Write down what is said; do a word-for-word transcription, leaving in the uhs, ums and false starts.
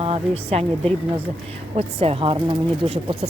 Вівсяні дрібно. з- Оце гарно мені дуже. Оце.